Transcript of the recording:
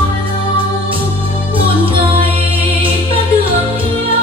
Một ngày ta được yêu.